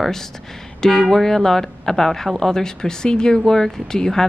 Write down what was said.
First, do you worry a lot about how others perceive your work? Do you have